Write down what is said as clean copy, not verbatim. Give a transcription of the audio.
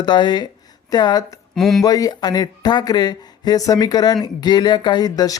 आहे. त्यात मुंबई आणि ठाकरे हे समीकरण गेल्या काही दशक.